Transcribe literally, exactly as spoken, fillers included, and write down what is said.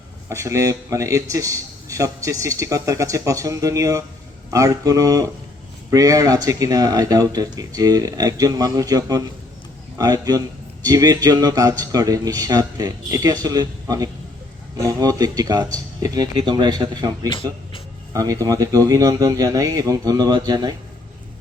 আসলে মানে এর চেয়ে সবচেয়ে সৃষ্টিকর্তার কাছে পছন্দনীয় আর কোনো প্রেয়ার আছে কিনা I doubt আর কি, যে একজন মানুষ যখন আরেকজন জীবের জন্য কাজ করে নিঃস্বার্থে, এটি আসলে অনেক মহৎ একটি কাজ। ডেফিনেটলি তোমরা এর সাথে সম্পৃক্ত। আমি তোমাদেরকে অভিনন্দন জানাই এবং ধন্যবাদ জানাই।